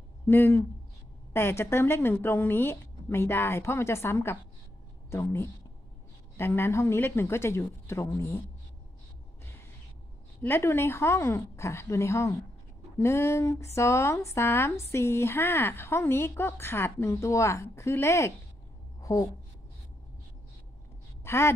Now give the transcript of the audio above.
1แต่จะเติมเลข1ตรงนี้ไม่ได้เพราะมันจะซ้ำกับ ตรงนี้ ดังนั้นห้องนี้เลข1ก็จะอยู่ตรงนี้ และดูในห้องค่ะดูในห้อง1 2 3 4 5ห้องนี้ก็ขาด1ตัวคือเลข6ถ้า